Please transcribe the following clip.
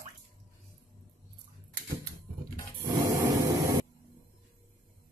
(no speech)